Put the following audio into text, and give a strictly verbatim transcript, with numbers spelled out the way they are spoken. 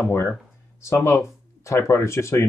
Somewhere. Some of typewriters, just so you